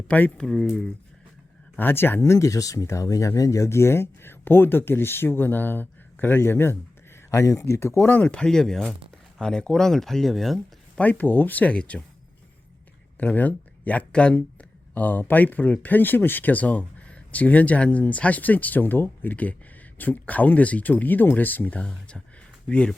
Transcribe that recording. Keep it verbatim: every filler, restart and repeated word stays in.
파이프를 하지 않는 게 좋습니다. 왜냐하면 여기에 보온 덮개를 씌우거나 그러려면, 아니 이렇게 꼬랑을 팔려면, 안에 꼬랑을 팔려면 파이프가 없어야겠죠. 그러면 약간 어, 파이프를 편심을 시켜서 지금 현재 한 사십 센티미터 정도 이렇게 중, 가운데서 이쪽으로 이동을 했습니다. 자, 위에를.